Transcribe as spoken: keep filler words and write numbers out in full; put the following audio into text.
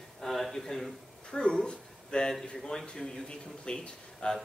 Uh, you can prove that if you're going to U V complete, uh,